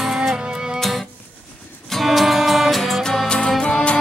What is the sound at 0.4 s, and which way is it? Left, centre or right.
Music, centre.